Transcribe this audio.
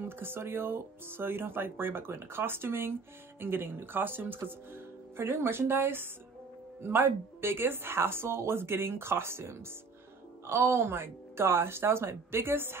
With Qustodio, so you don't have to like worry about going to costuming and getting new costumes, because for doing merchandise, my biggest hassle was getting costumes. Oh my gosh, that was my biggest